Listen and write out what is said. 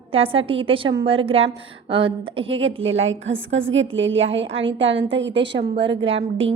त्यासाठी इथे 100 ग्रॅम हे घेतलेलं आहे, खसखस घेतलेली आहे आणि त्यानंतर इथे 100 ग्रॅम डिंक.